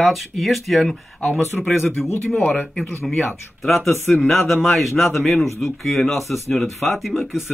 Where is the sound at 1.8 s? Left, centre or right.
Left.